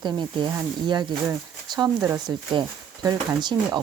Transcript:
대한 이야기를 처음 들었을 때 별 관심이